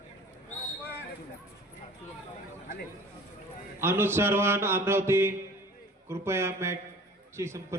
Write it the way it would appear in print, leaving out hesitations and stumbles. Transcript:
अनुज सारवान, अमरावती, कृपया मॅटची संपर्क.